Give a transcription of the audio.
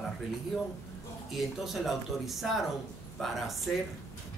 La religión, y entonces la autorizaron para hacer.